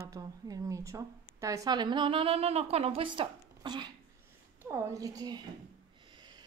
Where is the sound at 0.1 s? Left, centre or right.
Centre.